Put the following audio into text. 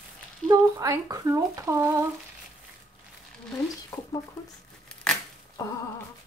Noch ein Klopper. Moment, ich guck mal kurz. Oh.